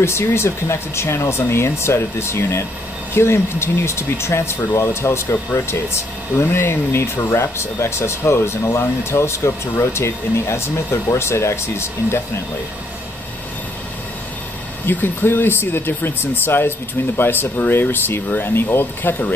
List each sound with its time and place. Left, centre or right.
0.0 s speech: left
6.5 s speech: left
14.9 s speech: left